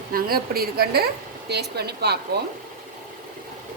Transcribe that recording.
நாங்கள் எப்படி இருக்கண்டு டேஸ்ட் பண்ணி பார்ப்போம்.